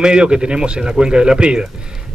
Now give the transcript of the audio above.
Medio que tenemos en la cuenca de Laprida.